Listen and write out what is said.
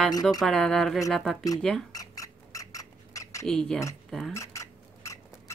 Para darle la papilla y ya está.